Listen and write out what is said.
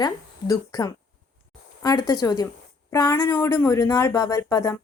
ദുഃഖം. അടുത്ത ചോദ്യം, പ്രാണനോടും ഒരു നാൾ ഭവൽപദം.